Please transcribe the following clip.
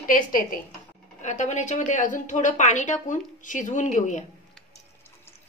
Test येते. आता आपण याच्यामध्ये अजून थोडं पाणी टाकून शिजवून घेऊया.